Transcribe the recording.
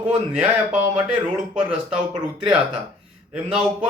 ન્યાય અપાવવા માટે રોડ ઉપર, રસ્તા ઉપર ઉતર્યા હતા. એમના ઉપર.